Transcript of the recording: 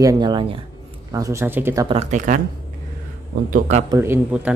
Nyalanya. Langsung saja kita praktekkan. Untuk kabel inputan.